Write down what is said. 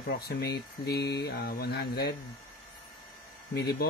Approximately 100 millivolts.